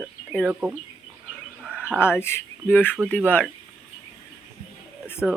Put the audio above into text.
এরকম। আজ বৃহস্পতিবার, সো।